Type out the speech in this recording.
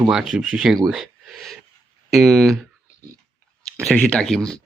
Tłumaczy przysięgłych. W sensie takim.